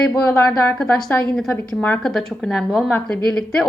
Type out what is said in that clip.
Boyalarda arkadaşlar yine tabii ki marka da çok önemli olmakla birlikte.